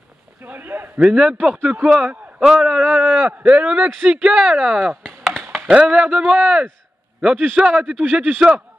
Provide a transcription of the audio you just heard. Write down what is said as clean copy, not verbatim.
Mais n'importe quoi. Oh là là là là. Et le Mexicain là. Un verre de moins. Non, tu sors, hein, t'es touché, tu sors.